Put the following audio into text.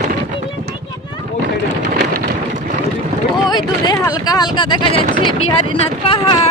ওই দূরে হালকা হালকা দেখা যাচ্ছে বিহারীনাথ পাহাড়।